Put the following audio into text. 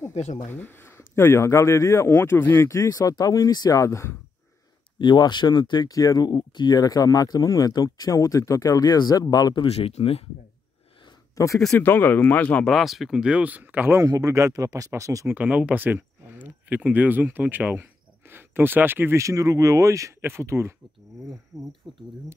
Compensa mais, né? E aí, ó, a galeria, ontem eu vim aqui, só estava iniciada. E eu achando até que era aquela máquina, mas não é. Então tinha outra, então aquela ali é zero bala pelo jeito, né? É. Então fica assim então, galera. Mais um abraço, fica com Deus. Carlão, obrigado pela participação no canal, viu, parceiro? Valeu. Fica com Deus, viu? Então tchau. Então você acha que investir no Uruguai hoje é futuro? Futuro, muito futuro, viu?